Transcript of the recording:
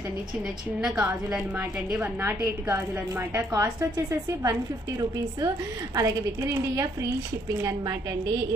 చిన్న చిన్న గాజులు అనమాట అండి. 108 గాజులు అనమాట. కాస్ట్ వచ్చేసేసి 150 రూపీస్. అలాగే with in India free shipping అనమాట అండి.